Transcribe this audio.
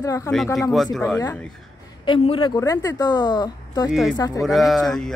Trabajando acá en la municipalidad. 24 años, hija. Es muy recurrente todo este desastre que han hecho.